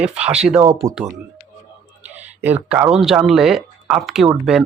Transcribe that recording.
ফাঁসি দেওয়া পুতুল। এর কারণ জানলে আঁতকে উঠবেন।